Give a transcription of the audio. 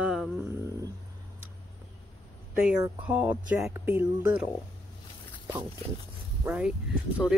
They are called Jack Be Little pumpkins, right? So